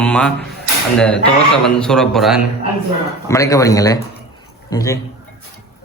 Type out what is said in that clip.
அம்மா அந்த தோசை வந்து சுட போகிறான். மலைக்க போறீங்களே இங்கே.